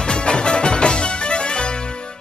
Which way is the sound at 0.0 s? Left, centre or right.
Left.